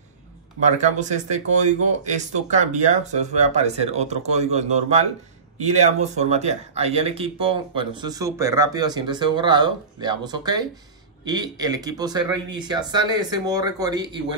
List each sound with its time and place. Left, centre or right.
0.7 s speech: centre